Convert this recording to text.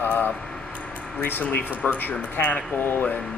Recently for Berkshire Mechanical and